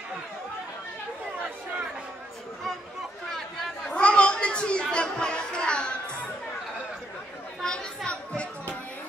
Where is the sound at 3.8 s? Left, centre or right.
Centre.